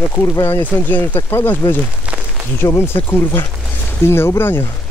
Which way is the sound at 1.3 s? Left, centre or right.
Left.